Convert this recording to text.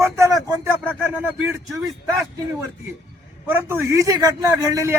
कोणत्या ना कोणत्या प्रकरणानं बीड 24 तास टीव्ही वरती आहे. परंतु ही जी घटना घडलेली.